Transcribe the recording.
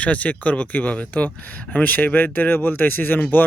Check করব কিভাবে? তো আমি সেই ভাইদের বলতেছি যে বড়।